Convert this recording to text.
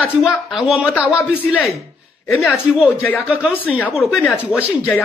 Àti wá àwọn ọmọ tá a wá bí sílẹ̀ yìí, èmi àti ìwọ ò jẹ̀yà kankan sìn, àbúrò pé èmi àti ìwọ sì ń jẹ̀yà.